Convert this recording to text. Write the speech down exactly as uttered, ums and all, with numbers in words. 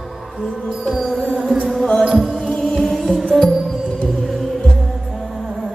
กิ่งฟ้าช่อนี้จะมีราคา